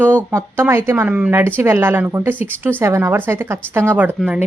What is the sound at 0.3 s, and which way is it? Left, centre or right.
Speech, right.